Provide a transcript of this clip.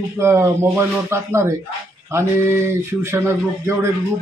मोबाईलवर टाकणार आहे आणि शिवसेना ग्रुप जेवढे ग्रुप.